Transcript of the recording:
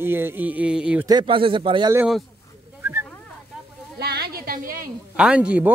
Y usted pásese para allá lejos. La Angie también. Angie, vos.